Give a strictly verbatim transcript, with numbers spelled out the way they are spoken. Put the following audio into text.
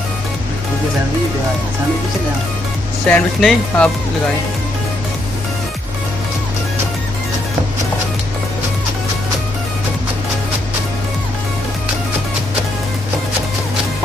Sandwich नहीं, आप लगाएं।